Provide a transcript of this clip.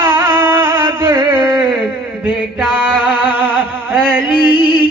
बहादुर बेटा अली।